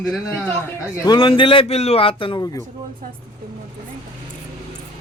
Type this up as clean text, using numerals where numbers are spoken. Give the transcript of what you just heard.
दिले ना, काय घ्यायचं? खोलून दिलंय पिल्लू, आता नको घेऊ. रोल्स असतात ते मोठे, नाही का?